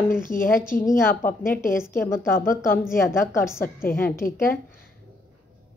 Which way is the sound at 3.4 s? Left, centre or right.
Centre.